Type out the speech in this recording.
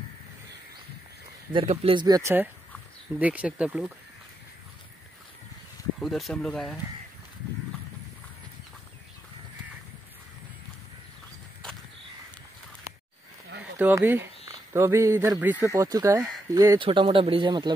इधर का प्लेस भी अच्छा है, देख सकते हैं आप लोग। उधर से हम लोग आया है। तो अभी इधर ब्रिज पे पहुंच चुका है। ये छोटा मोटा ब्रिज है, मतलब।